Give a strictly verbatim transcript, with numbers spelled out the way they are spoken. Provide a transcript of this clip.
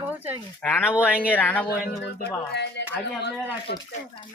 राणा भाऊ आएंगे, राणा भाऊ आएंगे बोलते बाबा. आजी, आपल्याला काय?